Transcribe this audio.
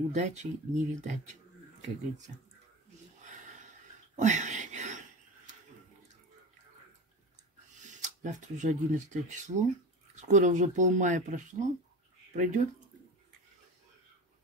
Удачи не видать, как говорится. Ой, завтра уже 11 число. Скоро уже полмая прошло. Пройдет.